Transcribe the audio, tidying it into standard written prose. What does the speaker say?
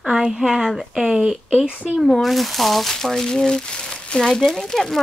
I have a AC Moore haul for you, and I didn't get